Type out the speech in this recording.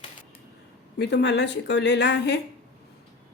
मी तुम्हाला शिकवलेला आहे.